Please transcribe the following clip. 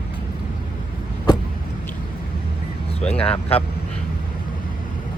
สวยงามครับ